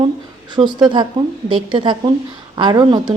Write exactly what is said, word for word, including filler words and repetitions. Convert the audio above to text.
সুস্থ থাকুন, দেখতে থাকুন আরও নতুন।